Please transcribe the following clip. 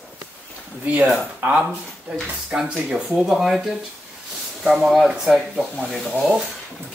Wir haben das Ganze hier vorbereitet. Kamera zeigt doch mal hier drauf.